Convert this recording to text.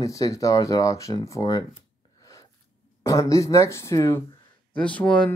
$26 at auction for it. These next two, this one.